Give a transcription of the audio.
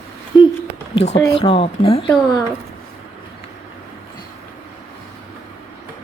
อยู่ขอบๆนะ ต่อ